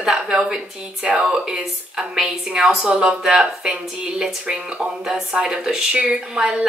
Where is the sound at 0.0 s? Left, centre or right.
Centre.